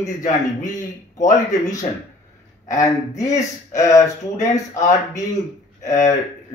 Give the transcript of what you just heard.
This journey. We call it a mission, and these students are being